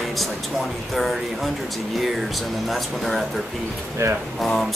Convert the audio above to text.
Like 20, 30, hundreds of years, and then that's when they're at their peak. Yeah.